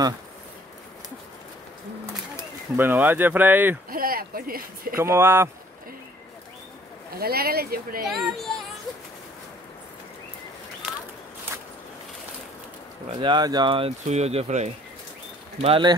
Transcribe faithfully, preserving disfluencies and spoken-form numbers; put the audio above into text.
Bueno, va Jeffrey. ¿Cómo va? Hágale, hágale, Jeffrey. Por allá ya subió Jeffrey. Vale.